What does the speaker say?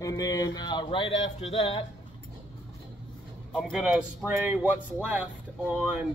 And then right after that, I'm gonna spray what's left on